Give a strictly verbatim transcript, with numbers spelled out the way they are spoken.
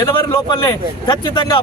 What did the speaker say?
జనవరి లోపలనే ఖచ్చితంగా.